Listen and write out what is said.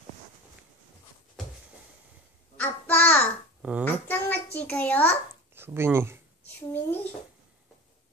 아빠, 응? 어떤 거 찍어요? 수빈이. 수민이?